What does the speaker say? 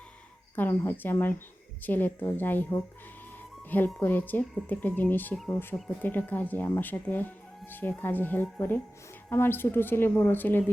কারণ হচ্ছে আমার ছেলে তো যাই হোক হেল্প করেছে প্রত্যেকটা জিনিসই, সব প্রত্যেকটা কাজে আমার সাথে সে কাজে হেল্প করে। আমার ছোটো ছেলে বড় ছেলে।